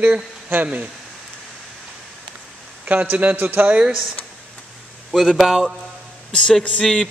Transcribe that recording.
Hemi. Continental tires with about 60.